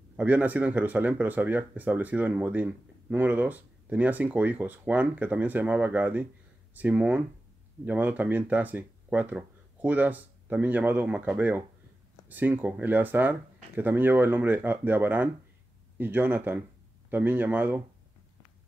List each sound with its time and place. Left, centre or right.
0.2 s speech: right